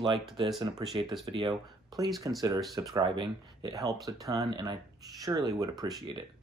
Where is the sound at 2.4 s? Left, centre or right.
Centre.